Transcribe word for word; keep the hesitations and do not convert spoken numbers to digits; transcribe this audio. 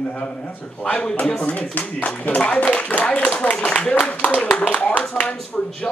To have an answer for it. I would just- I mean, for me, it's easy because The Bible, the Bible tells us very clearly there are times for